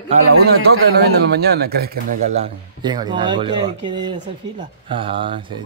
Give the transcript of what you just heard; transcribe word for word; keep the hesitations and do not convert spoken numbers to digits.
A la una le toca y no viene en la mañana. ¿Crees que no es galán? Bien original, Julio. No, es que quiere ir a hacer fila. Ajá, sí.